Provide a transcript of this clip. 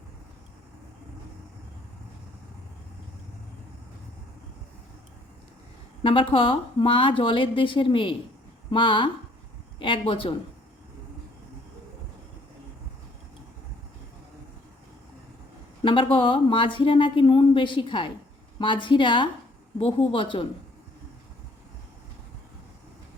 Number খ, মা জলের দেশের মেয়ে, মা এক বচন। নাম্বার গ, মাঝিরা নাকি নুন বেশি খায়, মাঝিরা বহু বচন।